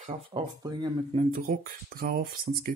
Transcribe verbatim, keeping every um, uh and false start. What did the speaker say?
Kraft aufbringen mit einem Druck drauf, sonst geht